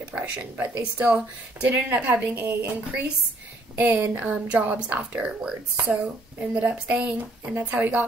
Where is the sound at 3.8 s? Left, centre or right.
Centre.